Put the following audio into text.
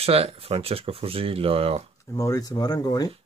Francesco Fusillo e Maurizio Marangoni.